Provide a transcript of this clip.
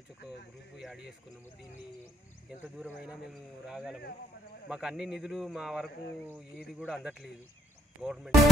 ఒక group add చేసుకున్నాము. దీన్ని ఎంత దూరమైనా మేము రాగలము. మాకు అన్ని నిధులు మా వరకు ఏది కూడా అందట్లేదు గవర్నమెంట్.